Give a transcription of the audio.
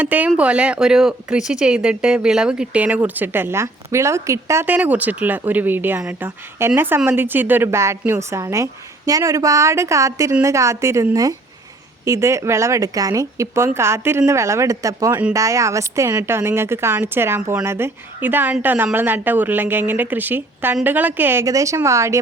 എന്നത്തെയും പോലെ ഒരു കൃഷി ചെയ്തിട്ട് വിളവ് കിട്ടിയതിനെ കുറിച്ചിട്ടല്ല, വിളവ് കിട്ടാത്തതിനെ കുറിച്ചിട്ടുള്ള ഒരു വീഡിയോ ആണ് കേട്ടോ. എന്നെ സംബന്ധിച്ച് ഇതൊരു ബാഡ് ന്യൂസാണ്. ഞാൻ ഒരുപാട് കാത്തിരുന്ന് കാത്തിരുന്ന് ഇത് വിളവെടുക്കാൻ, ഇപ്പം കാത്തിരുന്ന് വിളവെടുത്തപ്പോൾ ഉണ്ടായ അവസ്ഥയാണ് കേട്ടോ നിങ്ങൾക്ക് കാണിച്ചു തരാൻ പോണത്. ഇതാണ് കേട്ടോ നമ്മൾ നട്ട ഉരുളൻകിഴങ്ങിന്റെ കൃഷി. തണ്ടുകളൊക്കെ ഏകദേശം വാടിയ.